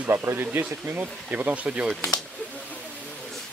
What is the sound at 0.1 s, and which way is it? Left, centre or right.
Speech, right.